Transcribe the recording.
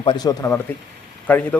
പരിശോധന നടത്തി. കഴിഞ്ഞ.